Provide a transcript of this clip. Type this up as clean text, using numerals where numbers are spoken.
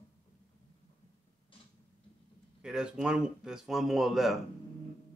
Okay, there's one more left.